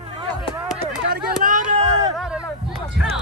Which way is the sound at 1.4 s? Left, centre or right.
Right.